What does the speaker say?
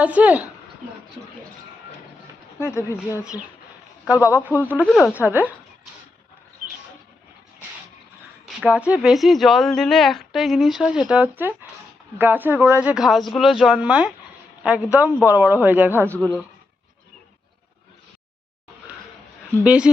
আছে? এই তো ভিজে আছে। কাল বাবা ফুল তুলে দিল ছাদে। গাছে বেশি জল দিলে একটাই জিনিস হয়, সেটা হচ্ছে গাছের গোড়ায় যে ঘাসগুলো জন্মায় একদম বড় বড় হয়ে যায় ঘাসগুলো। বেশি।